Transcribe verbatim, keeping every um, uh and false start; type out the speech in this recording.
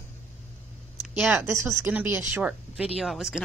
Yeah, this was gonna be a short video I was gonna